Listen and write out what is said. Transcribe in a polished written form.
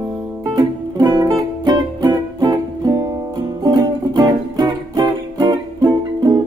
(no speech)